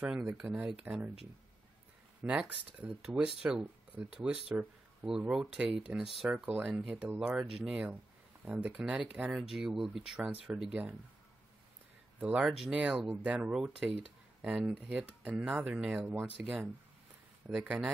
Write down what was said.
The kinetic energy. Next, the twister will rotate in a circle and hit a large nail, and the kinetic energy will be transferred again. The large nail will then rotate and hit another nail once again. The kinetic